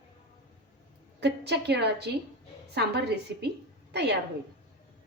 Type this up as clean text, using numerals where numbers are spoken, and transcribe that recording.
कच्च्या केळाची सांबार रेसिपी तयार होईल.